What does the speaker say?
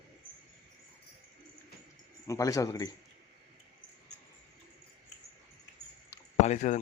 பழைய சாதம் கடி. பழைய சாதம்.